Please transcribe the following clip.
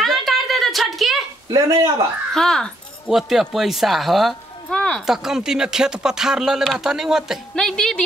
खाना काट दे तो छटकी ले नहीं आबा। हां ओते पैसा ह। हां त कमती में खेत पथार ल लेबा त नहीं होते। नहीं दीदी।